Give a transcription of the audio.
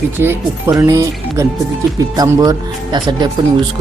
चे उपरणे, गणपतीचे पितांबर यासाठी आपण यूज.